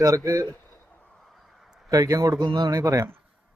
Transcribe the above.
കഴിക്കാൻ കൊടുക്കുന്നതാണെങ്കിൽ പറയാം.